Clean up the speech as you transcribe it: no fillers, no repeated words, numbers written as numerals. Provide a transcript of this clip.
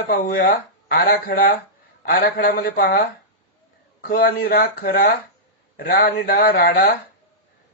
पाहूया आराखडा. आराखड्यामध्ये पहा, ख आणि रा खरा, रा आणि डा राडा.